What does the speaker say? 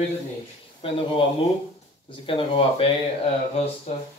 Weet het niet. Ik ben nog wat moe, dus ik kan er wat bij rusten.